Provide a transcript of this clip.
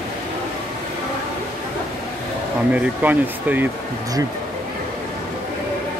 Американец стоит, джип.